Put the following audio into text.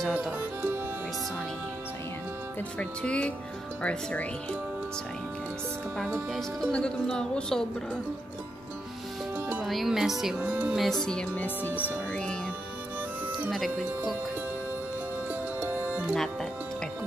Risotto. Risoni. So, ayan. Good for 2 or 3. So, ayan guys. Kapagod guys. Gutom na gutom na ako. Sobra. Diba? Yung messy. Oh. Messy. Messy. Sorry. I'm not a good cook. Not that a good.